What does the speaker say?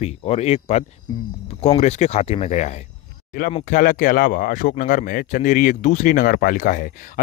और एक पद कांग्रेस के खाते में गया है। जिला मुख्यालय के अलावा अशोकनगर में चंदेरी एक दूसरी नगर पालिका है।